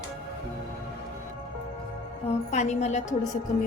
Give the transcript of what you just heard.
पाणी मला थोडंसं कमी.